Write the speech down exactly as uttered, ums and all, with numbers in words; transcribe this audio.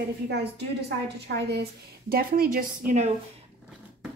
If you guys do decide to try this, definitely just, you know,